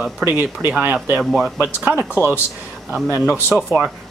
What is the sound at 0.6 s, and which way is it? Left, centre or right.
Speech, centre.